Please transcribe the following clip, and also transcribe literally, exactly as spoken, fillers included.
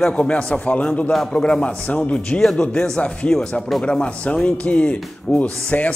Começa falando da programação do Dia do Desafio, essa programação em que o SESC